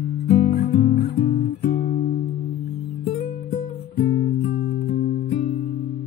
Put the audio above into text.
(no speech)